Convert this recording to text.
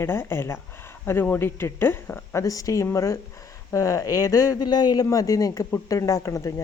ഇല അതും കൂടി ഇട്ടിട്ട് അത് സ്റ്റീമർ ഏത് ഇതിലായാലും മതി നിങ്ങൾക്ക് പുട്ടുണ്ടാക്കണത്.